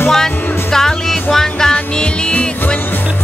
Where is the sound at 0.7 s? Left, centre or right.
Centre.